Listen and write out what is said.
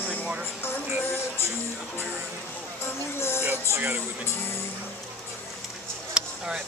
Water. Yep, I got it with me. All right.